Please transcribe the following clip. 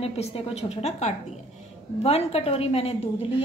मैंने पिस्ते को छोटा छोटा काट दिया। 1 कटोरी मैंने दूध लिया।